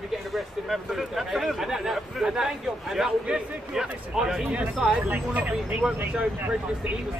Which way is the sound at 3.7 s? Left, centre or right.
Centre.